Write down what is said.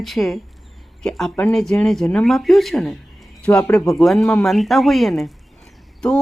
છે કે આપણને જેણે જન્મ આપ્યો છે ને, જો આપણે ભગવાનમાં માનતા હોઈએ ને તો.